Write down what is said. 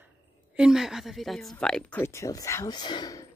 In my other video. That's Vibe Cartel's house.